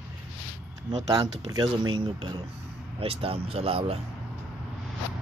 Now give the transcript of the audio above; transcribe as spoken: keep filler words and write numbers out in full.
No tanto porque es domingo, pero ahí estamos al habla.